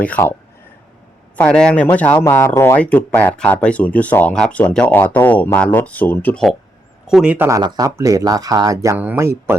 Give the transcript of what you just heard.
เข่า ฝ่ายแดงเนี่ยเมื่อเช้ามา 100.8 ขาดไป 0.2 ครับ ส่วนเจ้าออโต้มาลด 0.6 คู่นี้ตลาดหลักทรัพย์เรทราคายังไม่เปิด